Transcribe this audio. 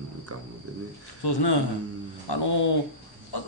いかんのでね。そうですね。